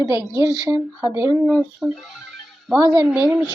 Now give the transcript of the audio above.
Kulübe gireceğim. Haberin olsun. Bazen benim için.